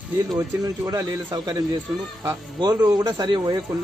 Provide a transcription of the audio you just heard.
నీళ్ళు వచ్చిన నుంచి కూడా నీళ్ళు సౌకర్యం చేస్తుండు. బోర్లు కూడా సరిగా పోయకుండా.